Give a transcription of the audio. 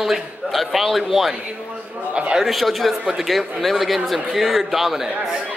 I finally won. I already showed you this, but the name of the game is Imperior Dominance.